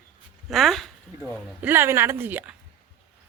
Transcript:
ஆ இல்லை, அவன் நடந்துவியா.